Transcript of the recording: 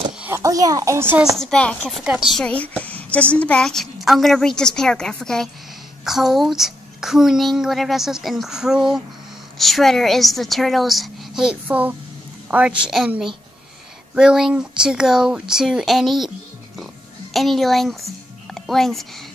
Oh yeah, and it says the back. I forgot to show you. It says in the back. I'm gonna read this paragraph, okay? Cold, cunning, whatever that says, and cruel Shredder is the turtle's hateful arch enemy, willing to go to any length.